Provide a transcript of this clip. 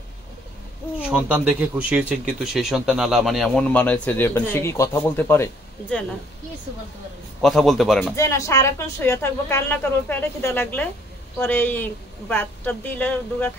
সন্তান দেখে খুশি হয়েছেন, কিন্তু সেই সন্তান আল্লাহ মানে এমন বানাইছে যে সে কি কথা বলতে পারে? যে না, কথা বলতে পারে না। যে না, সারাক্ষণ শুয়ে থাকবো, কান্না করবো, পেটে খিদে লাগলে পরে এই ভাতটা দিলে দুগা।